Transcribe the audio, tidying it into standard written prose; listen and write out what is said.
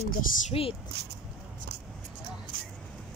In the street.